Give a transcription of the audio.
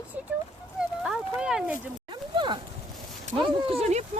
Çok güzel. Al koy anneciğim. Mor bu kızın hep.